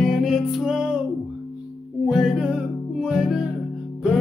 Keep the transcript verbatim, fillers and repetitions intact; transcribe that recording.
It slow. Waiter, waiter.